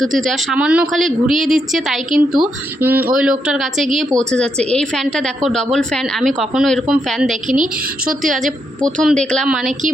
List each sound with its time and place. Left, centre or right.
0.0 s a woman's voice: centre
7.4 s a woman's voice: right
9.0 s a woman's voice: centre